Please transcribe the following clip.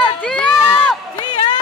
D up!